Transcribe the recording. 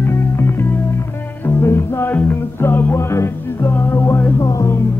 Midnight in the subway, she's on her way home.